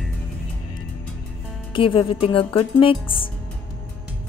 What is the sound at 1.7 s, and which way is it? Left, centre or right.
Speech, centre.